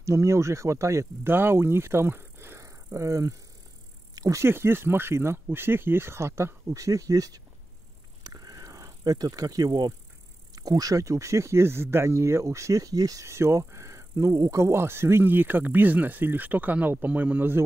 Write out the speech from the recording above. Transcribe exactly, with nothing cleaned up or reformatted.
Но мне уже хватает. Да, у них там э, у всех есть машина, у всех есть хата, у всех есть этот, как его, кушать, у всех есть здание, у всех есть все. Ну, у кого, а, свиньи как бизнес, или что канал, по-моему, называется.